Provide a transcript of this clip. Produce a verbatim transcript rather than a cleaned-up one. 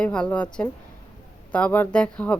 ভালো আছেন। তো আবার দেখা হবে।